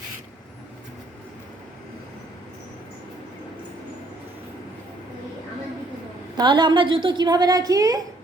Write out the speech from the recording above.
তাহলে আমরা জুতো কিভাবে রাখি?